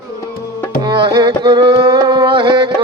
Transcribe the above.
Waheguru Waheguru.